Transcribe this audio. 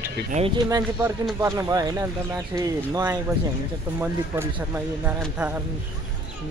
हामी चाहिँ मान्छे पर्खिनु पर्ने भयो होइन। अन्त मान्छे नआएपछि हामी चाहिँ मन्दिर परिसरमा यो नारायण थान।